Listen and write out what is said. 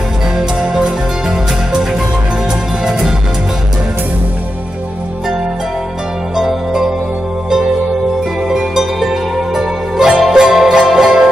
(no speech)